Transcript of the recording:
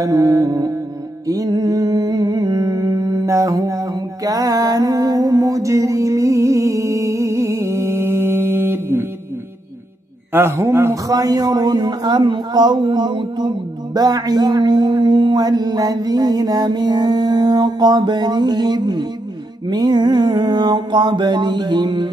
إنهم كانوا مجرمين. أهم خير أم قوم تبع والذين من قبلهم؟